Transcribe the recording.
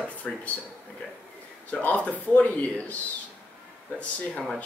Like 3%, okay. So after 40 years, let's see how much.